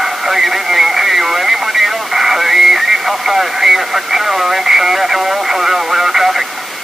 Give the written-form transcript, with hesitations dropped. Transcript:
Good evening to you. Anybody else? EC5 CFXL Laurentian NATO also there with our traffic.